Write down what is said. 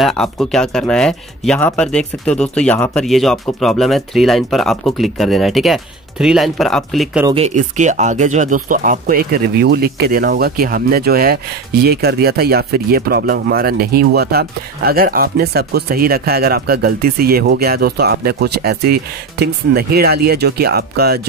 आपको क्या करना है, यहाँ पर देख सकते हो दोस्तों, यहाँ पर ये जो आपको प्रॉब्लम है 3 लाइन पर आपको क्लिक कर देना है, ठीक है। 3 लाइन पर आप क्लिक करोगे, इसके आगे जो है दोस्तों आपको एक रिव्यू लिख के देना होगा कि हमने जो है ये कर दिया था या फिर ये प्रॉब्लम हमारा नहीं हुआ था। अगर आपने सब कुछ सही रखा है, अगर आपका गलती से ये हो गया है दोस्तों, आपने कुछ ऐसी थिंग्स नहीं डाली है जो कि आपका।